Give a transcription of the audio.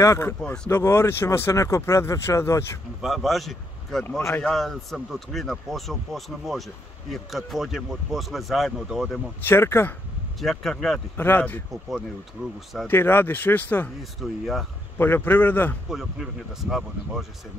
Dogovorit ćemo se neko predveče da dođem. Važi, kad može, ja sam do 3 na posao, posle može. I kad pođemo od posla zajedno da odemo. Ćerka? Ćerka radi. Radi popodne u drugu sad. Ti radiš isto? Isto i ja. Poljoprivreda? Poljoprivreda slabo, ne može se.